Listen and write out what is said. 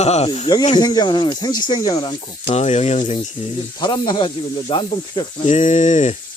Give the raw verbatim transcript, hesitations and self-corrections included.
영양생장을 하는 거예요. 생식생장을 않고. 아, 영양생식. 이제 바람 나가지고 이제 난봉 피려가 예.